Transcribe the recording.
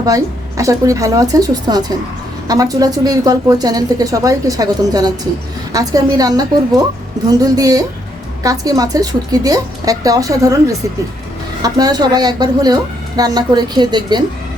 সবাই আশা করি ভালো আছেন, সুস্থ আছেন। আমার চুলাচুলির গল্প চ্যানেল থেকে সবাইকে স্বাগতম জানাচ্ছি। আজকে আমি রান্না করব ধুন্দুল দিয়ে কাচকি মাছের শুটকি দিয়ে একটা অসাধারণ রেসিপি। আপনারা সবাই একবার হলেও রান্না করে খেয়ে দেখবেন।